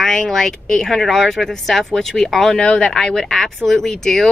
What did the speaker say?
Buying like $800 worth of stuff, which we all know that I would absolutely do.